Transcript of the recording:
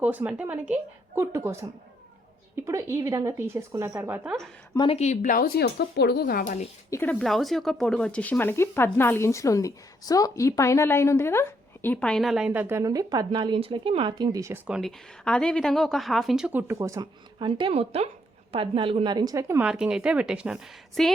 కోసం అంటే మనకి కుట్టు కోసం. ఇప్పుడు ఈ విధంగా తీసేసుకున్న తర్వాత మనకి బ్లౌజ్ యొక్క పొడుగు కావాలి. ఇక్కడ బ్లౌజ్ యొక్క పొడుగు వచ్చేసి మనకి 14 ఇంచులు ఉంది. సో ఈ పైన లైన్ ఉంది కదా, ఈ పైన లైన్ దగ్గర నుండి 14 ఇంచులకి మార్కింగ్ తీసేసుకోండి. అదేవిధంగా ఒక హాఫ్ ఇంచు కుట్టు కోసం అంటే మొత్తం 14.5 ఇంచులకి మార్కింగ్ అయితే పెట్టేసినాను. సేమ్.